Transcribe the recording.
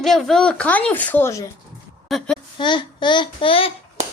Для великанів схоже.